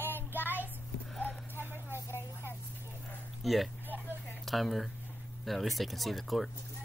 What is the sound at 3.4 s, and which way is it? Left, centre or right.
Speech, centre.